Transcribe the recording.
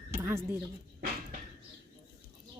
ভাঁজ দিয়ে দেবো।